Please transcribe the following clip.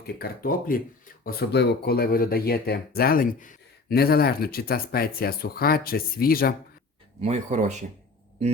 Картоплі, особливо коли ви додаєте зелень, незалежно чи ця спеція суха, чи свіжа, мої хороші.